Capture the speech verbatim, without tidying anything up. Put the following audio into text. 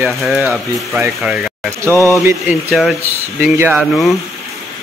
है, अभी फ्राई करेगा। So meat in charge Bingya Anu.